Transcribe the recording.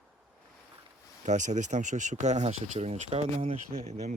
Тася десь там щось шукає. Ага, ще червонячка одного знайшли. Йдемо.